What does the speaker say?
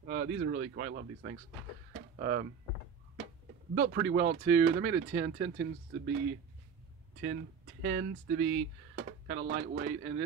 These are really cool. I love these things. Built pretty well too. They're made of tin. Tin tends to be kind of lightweight, and